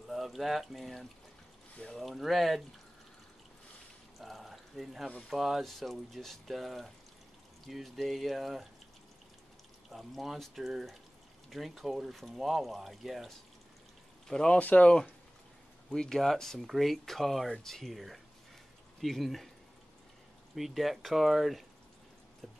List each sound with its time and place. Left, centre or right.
0.1 s speech: centre
4.2 s pour: centre
5.3 s speech: centre
9.8 s speech: centre
14.2 s speech: centre
14.6 s speech: left
15.9 s speech: centre
20.5 s speech: centre
22.4 s a sound: centre